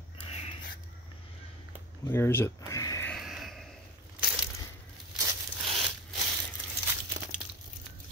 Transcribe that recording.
Where is it?